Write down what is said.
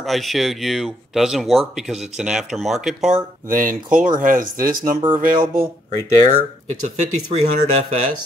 I showed you doesn't work because it's an aftermarket part, then Kohler has this number available right there. It's a 5300 FS.